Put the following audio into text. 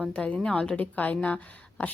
ಇದ್ದೀನಿ. ಆಲ್ರೆಡಿ ಕಾಯಿನ.